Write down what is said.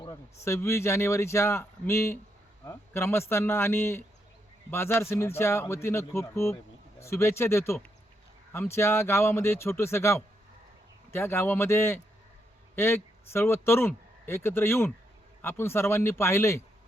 26 जानेवारीच्या मी ग्रामस्थांना आणि बाजार समितीच्या वतीनं खूप खूप शुभेच्छा देतो. आमच्या गावामध्ये छोटंसं गाव, त्या गावामध्ये एक सर्व तरुण एकत्र येऊन आपण सर्वांनी पाहिले.